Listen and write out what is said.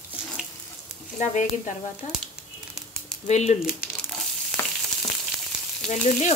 ఇలా వేగిన తర్వాత వెల్లుల్లి.